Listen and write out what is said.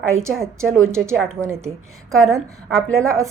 आईच्या हातच्या लोणच्याची आठवण येते, कारण आपल्याला असं.